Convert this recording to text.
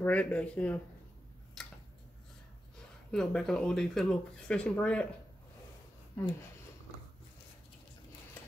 Bread back here. You know, back in the old days, put a little fish and bread.